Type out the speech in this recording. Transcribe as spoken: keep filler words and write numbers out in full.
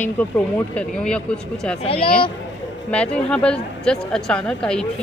इनको प्रमोट कर रही हूँ या कुछ कुछ ऐसा नहीं है। मैं तो यहाँ पर जस्ट अचानक आई थी।